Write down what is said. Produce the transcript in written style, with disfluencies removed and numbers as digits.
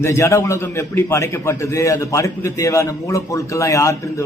இந்த ஜட உலகம் எப்படி படைக்கப்பட்டது, அந்த படைப்புக்கு தேவையான மூலப்பொருட்கள்லாம் யார்கிட்ட இருந்து